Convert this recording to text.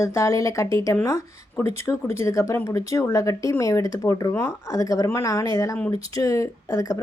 தாழையில் கட்டிட்டோம்னா குடிச்சிக்கும். குடிச்சதுக்கப்புறம் பிடிச்சி உள்ளே கட்டி மேவு எடுத்து போட்டுருவோம். அதுக்கப்புறமா நானும் இதெல்லாம் முடிச்சுட்டு அதுக்கப்புறம்.